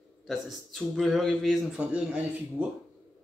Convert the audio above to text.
Das ist Zubehör gewesen von irgendeiner Figur.